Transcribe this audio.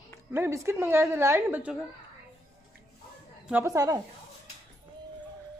मैंने बिस्किट मंगाए थे, लाए नहीं बच्चों के, वापस आ रहा है।